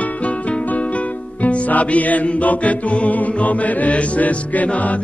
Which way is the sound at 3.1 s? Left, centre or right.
Left.